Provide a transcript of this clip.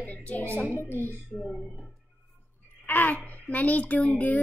Do something. Ah, Manny's doing good.